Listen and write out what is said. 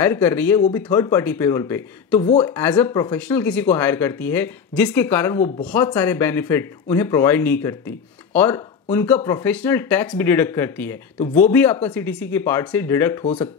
Higher कर रही है वो भी third party payroll पे, तो वो as a professional किसी को हायर करती है, जिसके कारण वो बहुत सारे बेनिफिट उन्हें प्रोवाइड नहीं करती और उनका प्रोफेशनल टैक्स भी डिडक्ट करती है, तो वो भी आपका सीटीसी के पार्ट से डिडक्ट हो सकता।